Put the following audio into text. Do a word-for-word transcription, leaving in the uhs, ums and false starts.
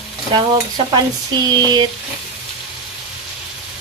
Sahog sa pansit.